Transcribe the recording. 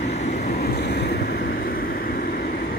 (no speech)